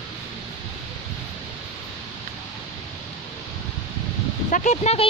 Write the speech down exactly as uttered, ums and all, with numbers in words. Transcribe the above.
Sakit na kay.